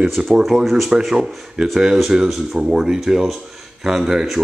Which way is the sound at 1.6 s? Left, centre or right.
Centre.